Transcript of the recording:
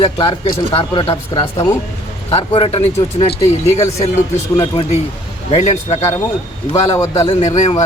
Clarification corporate ఆఫీస్కి రాస్తాము. Corporator నుంచి వచ్చినట్టు లీగల్ సెల్ తీసుకున్నటువంటి గైడ్లైన్స్ ప్రకారము ఇవ్వాలా వద్దా నిర్ణయం.